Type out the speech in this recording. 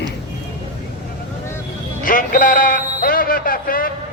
जिंकणारा अ गट असेल.